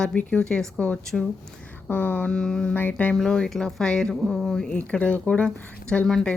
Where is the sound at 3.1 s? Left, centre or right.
Centre.